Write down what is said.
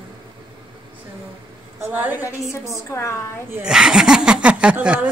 So a lot of the Everybody people subscribe. Yeah. A lot of